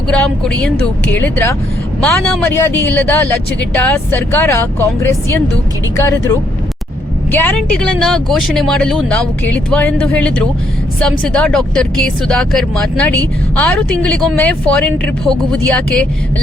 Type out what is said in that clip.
Gram ಕೊಡಿ ಎಂದು ಕೇಳಿದ್ರ ಮಾನ ಮರ್ಯಾದೆ ಇಲ್ಲದ ಲಜ್ಜೆಗೆಟ್ಟ ಸರ್ಕಾರ ಕಾಂಗ್ರೆಸ್ ಎಂದು ಕಿಡಿಕಾರಿದ್ರು. ಗ್ಯಾರಂಟಿಗಳನ್ನ ಘೋಷಣೆ ಮಾಡಲು ನಾವು ಕೇಳಿದ್ವಾ ಎಂದು ಹೇಳಿದ್ರು. ಸಂಸದ ಡಾಕ್ಟರ್ ಕೆ ಸುಧಾಕರ್ ಮಾತನಾಡಿ, 6 ತಿಂಗಳಿಗೊಮ್ಮೆ ಫಾರಿನ್ ಟ್ರಿಪ್ ಹೋಗುವುದು ಯಾಕೆ?